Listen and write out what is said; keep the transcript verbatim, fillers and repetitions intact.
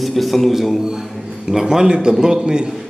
Санузел нормальный, добротный.